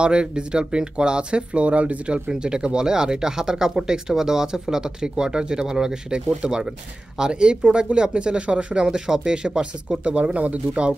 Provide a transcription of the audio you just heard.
Digital print করা আছে, floral digital print যেটাকে বলে। আর এটা হাতার কাপড়টা এক্সট্রা দেওয়া আছে, ফুল হাতা 3/4, যেটা ভালো লাগে সেটাই করতে পারবেন। আর এই প্রোডাক্টগুলি আপনি চাইলে সরাসরি আমাদের শপে এসে পারচেস করতে পারবেন। আমাদের দুটো।